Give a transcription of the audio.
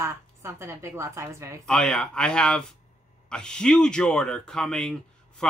Something at Big Lots. I was very excited. Oh, yeah. I have a huge order coming.